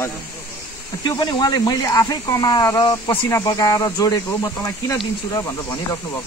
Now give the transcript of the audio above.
त्यो पनि उहाँले मैले आफै कमाएर पसिना बगाएर जोडेको हो, म तँलाई किन दिन्छु र भनेर भनिराख्नु भएको।